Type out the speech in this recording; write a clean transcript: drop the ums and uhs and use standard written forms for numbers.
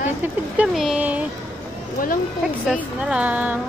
Titipid kami. Walang tubig. Texas na lang.